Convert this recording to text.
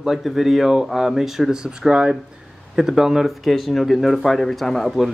Like the video, make sure to subscribe, hit the bell notification, you'll get notified every time I upload a